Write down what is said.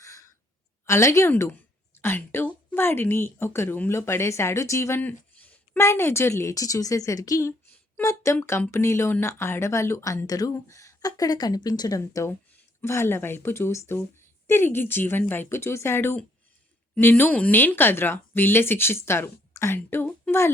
అలాగే ఉండు అంటూ వాడిని ఒక రూమ్లో పడేశాడు జీవన్. మేనేజర్ లేచి చూసేసరికి మొత్తం కంపెనీలో ఉన్న ఆడవాళ్ళు అందరూ అక్కడ కనిపించడంతో వాళ్ళ వైపు చూస్తూ తిరిగి జీవన్ వైపు చూశాడు. నిన్ను నేను కాదురా, వీళ్ళే శిక్షిస్తారు అంటూ వాళ్ళ.